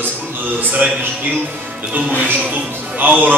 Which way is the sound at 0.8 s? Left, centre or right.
Right.